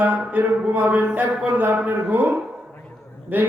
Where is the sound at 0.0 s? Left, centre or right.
Right.